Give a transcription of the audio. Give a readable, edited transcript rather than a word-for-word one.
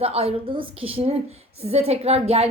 Ayrıldığınız kişinin size tekrar gelmesi.